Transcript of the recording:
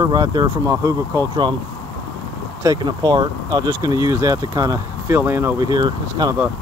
Right there from my hugelkultur I'm taking apart. I'm just going to use that to kind of fill in over here. It's kind of a